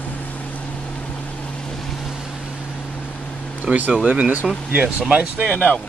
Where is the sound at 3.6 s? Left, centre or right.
Right.